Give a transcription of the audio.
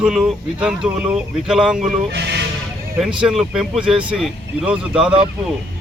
వితంతువులు, వికలాంగులు పెన్షన్లు పెంపు చేసి ఈరోజు దాదాపు